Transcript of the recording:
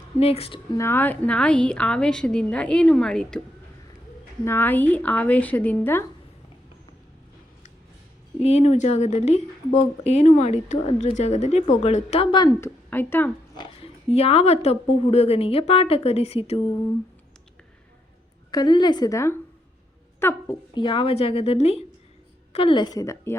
Next, ನಾಯಿ ಆವೇಶದಿಂದ ಏನು ಮಾಡಿತು? ನಾಯಿ ಆವೇಶದಿಂದ ಏನು ಜಾಗದಲ್ಲಿ ಏನು ಮಾಡಿತ್ತು? ಅದರ ಜಾಗದಲ್ಲಿ ಬೊಗಳುತ್ತಾ ಬಂತು, ಆಯಿತಾ? ಯಾವ ತಪ್ಪು ಹುಡುಗನಿಗೆ ಪಾಠ ಕಲಿಸಿತು? ಕಲ್ಲೆಸೆದ ತಪ್ಪು. ಯಾವ ಜಾಗದಲ್ಲಿ? ಕಲ್ಲೆಸೆದ.